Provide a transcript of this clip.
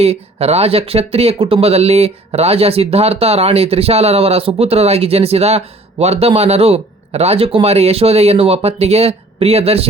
ರಾಜ ಕ್ಷತ್ರಿಯ ಕುಟುಂಬದಲ್ಲಿ ರಾಜ ಸಿದ್ಧಾರ್ಥ, ರಾಣಿ ತ್ರಿಶಾಲರವರ ಸುಪುತ್ರರಾಗಿ ಜನಿಸಿದ ವರ್ಧಮಾನರು ರಾಜಕುಮಾರಿ ಯಶೋದೆ ಎನ್ನುವ ಪತ್ನಿಗೆ ಪ್ರಿಯದರ್ಶಿ.